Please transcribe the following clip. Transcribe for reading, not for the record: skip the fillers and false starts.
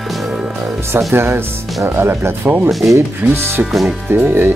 s'intéressent à la plateforme et puissent se connecter.